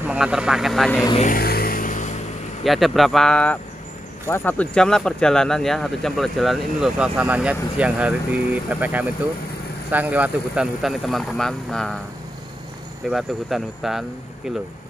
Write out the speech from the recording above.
Mengantar paketannya ini. Ya ada berapa, wah, 1 jam lah perjalanan ya, 1 jam perjalanan. Ini loh suasananya di siang hari di PPKM itu. Saya melewati hutan-hutan nih teman-teman. Nah, lewati hutan-hutan ini loh.